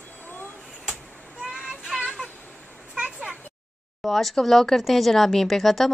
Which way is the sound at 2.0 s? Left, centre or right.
Centre.